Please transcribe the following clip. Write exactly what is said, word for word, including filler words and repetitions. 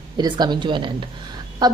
It is coming to an end.